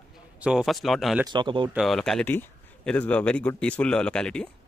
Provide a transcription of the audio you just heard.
So first, let's talk about locality. It is a very good, peaceful locality.